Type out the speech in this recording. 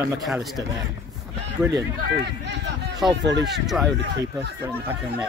McAllister there. Brilliant. Half volley straight over the keeper, straight in the back of the net.